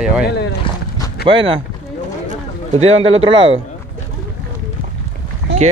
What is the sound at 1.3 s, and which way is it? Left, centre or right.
Speech, right.